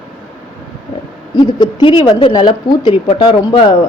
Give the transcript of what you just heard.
இதுக்கு திரி வந்து நல்லா பூத்திரி போட்டால் ரொம்ப